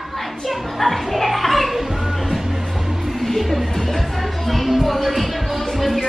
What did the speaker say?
That's unbelievable that even goes with your